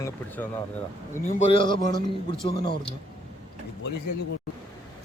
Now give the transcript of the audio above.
പിടിച്ചതെന്ന് പറഞ്ഞതാ. ഇനിയും പറയാതെ വേണമെങ്കിൽ പിടിച്ചോന്ന് തന്നെ പറഞ്ഞു. പോലീസിൽ.